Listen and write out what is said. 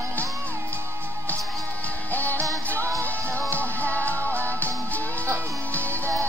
It's right there. And I don't know how I can do without.